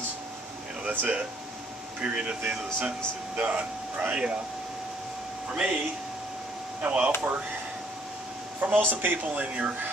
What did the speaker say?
You know, that's it. Period at the end of the sentence and done, right? Yeah. For me, and well, for most of the people in your